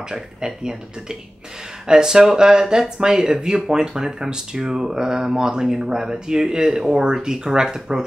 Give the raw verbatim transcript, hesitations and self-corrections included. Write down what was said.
At the end of the day. Uh, so uh, that's my viewpoint when it comes to uh, modeling in Revit, you, uh, or the correct approach.